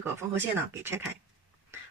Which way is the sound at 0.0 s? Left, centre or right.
Centre.